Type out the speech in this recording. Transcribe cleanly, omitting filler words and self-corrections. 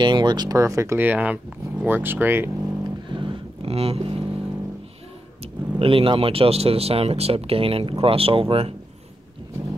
Gain works perfectly, amp works great. Really not much else to this amp except gain and crossover.